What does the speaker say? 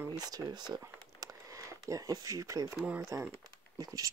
I'm used to, so yeah, if you play with more, then you can just